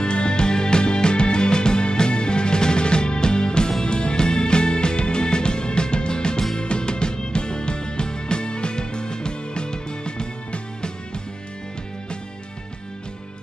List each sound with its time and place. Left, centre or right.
0.0 s music: left